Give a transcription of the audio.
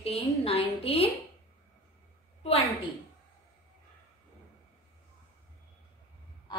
18, 19, 20.